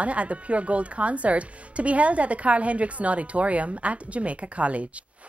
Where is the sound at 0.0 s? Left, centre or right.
Right.